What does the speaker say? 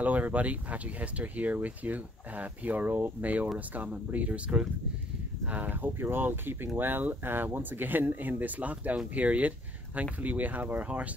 Hello everybody, Patrick Hester here with you, PRO Mayo Roscommon Breeders Group. I hope you're all keeping well once again in this lockdown period. Thankfully we have our horse.